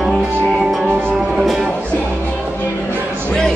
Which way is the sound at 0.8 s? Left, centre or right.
Right.